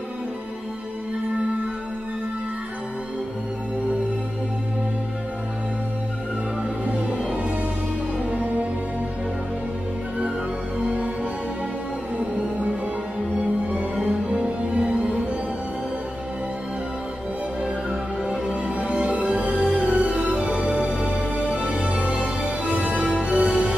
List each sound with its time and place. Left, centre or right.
6.8 s music: right
13.4 s music: right
18.2 s music: right